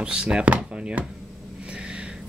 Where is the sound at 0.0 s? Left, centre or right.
Centre.